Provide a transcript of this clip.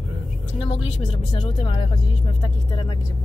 No mogliśmy zrobić na żółtym, ale chodziliśmy w takich terenach, gdzie